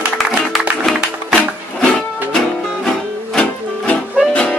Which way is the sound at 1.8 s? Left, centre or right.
Centre.